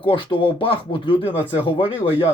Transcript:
Коштував Бахмут, людина це говорила, я.